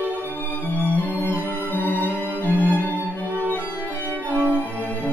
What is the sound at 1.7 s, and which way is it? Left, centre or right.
Music, left.